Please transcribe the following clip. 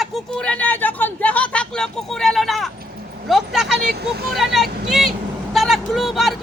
কুকুর এনে যখন দেহ থাকলো কুকুর এলো না, লোক দেখানি কুকুর এনে কি তারা ক্লু বার।